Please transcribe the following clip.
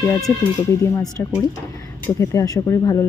আছে, ফুলকপি দিয়ে মাছটা করি, তো খেতে আশা করি ভালো।